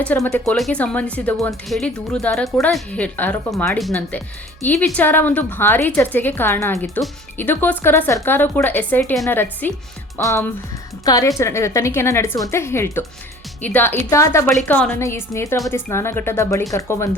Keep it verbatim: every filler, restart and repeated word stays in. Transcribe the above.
ಮತ್ತೆ ಕೊಲೆಗೆ ಸಂಬಂಧಿಸಿದವು ಅಂತ ಹೇಳಿ ದೂರುದಾರ ಕೂಡ ಆರೋಪ ಮಾಡಿದ್ನಂತೆ. ಈ ವಿಚಾರ ಒಂದು ಭಾರೀ ಚರ್ಚೆಗೆ ಕಾರಣ ಆಗಿತ್ತು. ಇದಕ್ಕೋಸ್ಕರ ಸರ್ಕಾರ ಕೂಡ ಎಸ್ I ಟಿಯನ್ನು ರಚಿಸಿ ಕಾರ್ಯಾಚರಣೆ ತನಿಖೆಯನ್ನು ನಡೆಸುವಂತೆ ಹೇಳ್ತು. ಇದ ಇದಾದ ಬಳಿಕ ಅವನನ್ನು ಈ ನೇತ್ರಾವತಿ ಸ್ನಾನಘಟ್ಟದ ಬಳಿ ಕರ್ಕೊಬಂದು.